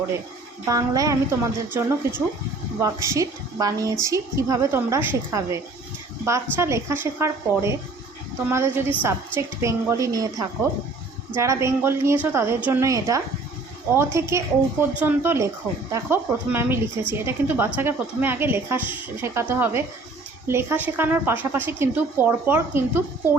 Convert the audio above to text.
করে। বাংলায় আমি তোমাদের জন্য কিছু ওয়ার্কশিট বানিয়েছি, কিভাবে তোমরা শেখাবে। বাচ্চা লেখা শেখার পরে তোমাদের যদি সাবজেক্ট বেঙ্গলি নিয়ে থাকো, যারা বেঙ্গলি নিয়েছো তাদের জন্য এটা অ থেকে ঔ পর্যন্ত লেখো। দেখো, প্রথমে আমি লিখেছি। এটা কিন্তু বাচ্চাকে প্রথমে আগে লেখা শেখাতে হবে। লেখা শেখানোর পাশাপাশি কিন্তু পরপর কিন্তু।